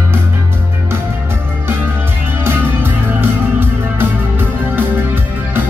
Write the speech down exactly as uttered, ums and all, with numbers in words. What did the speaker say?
(no speech)